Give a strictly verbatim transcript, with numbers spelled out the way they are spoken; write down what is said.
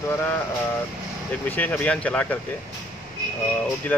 द्वारा एक विशेष अभियान चला करके उप जिला।